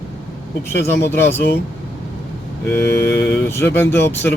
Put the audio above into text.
Uprzedzam od razu, że będę obserwował.